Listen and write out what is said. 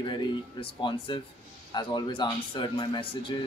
Very responsive, has always answered my messages.